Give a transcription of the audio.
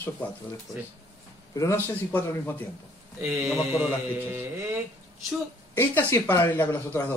O 4 después. Sí. Pero no sé si 4 al mismo tiempo. No me acuerdo las fechas. Yo Esta sí es paralela con las otras dos.